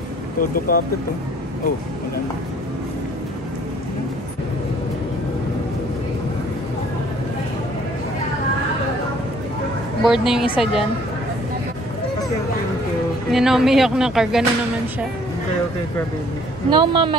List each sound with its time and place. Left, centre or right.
0.4 s speech: left
10.0 s speech: centre
13.3 s speech: centre
16.7 s speech: centre